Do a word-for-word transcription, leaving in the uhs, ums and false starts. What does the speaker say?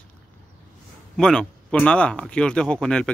Bueno, pues nada, aquí os dejo con el pequeño.